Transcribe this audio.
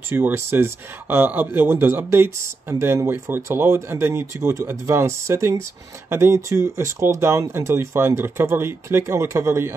To where it says Windows updates, and then wait for it to load, and then you need to go to advanced settings, and then you need to scroll down until you find recovery. Click on recovery.